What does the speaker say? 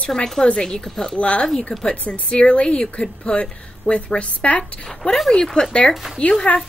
For my closing, you could put love, you could put sincerely, you could put with respect, whatever you put there, you have